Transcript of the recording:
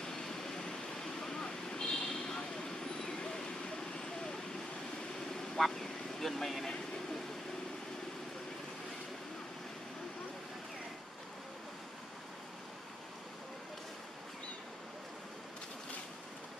វ៉ាប់លឿនមេនេះ។